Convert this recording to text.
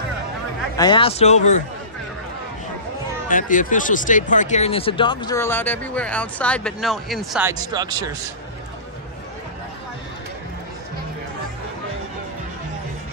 I asked over at the official state park area, and they said dogs are allowed everywhere outside, but no inside structures.